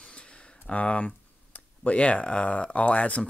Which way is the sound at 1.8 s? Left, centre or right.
Left.